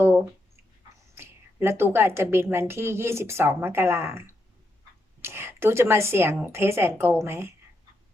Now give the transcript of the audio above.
แล้วตุ๊กอาจจะบินวันที่ 22 มกรา ตุ๊กจะมาเสี่ยง Test and Go ไหม?